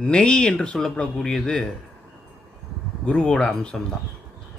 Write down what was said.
நெய் என்று சொல்லப்படக்கூடியது குருவோட அம்சம்தான்.